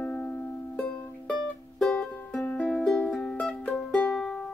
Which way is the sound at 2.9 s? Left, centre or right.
Centre.